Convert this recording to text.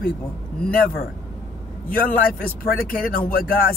People. Never. Your life is predicated on what God